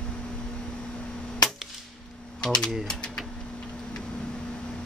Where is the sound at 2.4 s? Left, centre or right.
Centre.